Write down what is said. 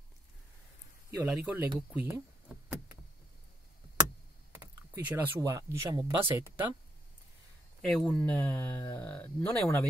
Io la ricollego qui. Qui c'è la sua, diciamo, basetta. Non è una